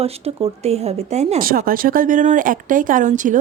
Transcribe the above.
কষ্ট করতেই হবে, তাই না? সকাল সকাল বেরোনোর একটাই কারণ ছিল,